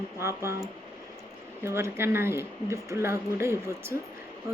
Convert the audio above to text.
పాప ఎవరికైనా గిఫ్ట్లాగా కూడా ఇవ్వచ్చు.